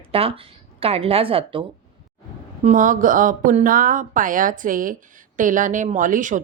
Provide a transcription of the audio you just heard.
काढला जातो. मग पुन्हा पायाचे तेलाने मॉलिश होते.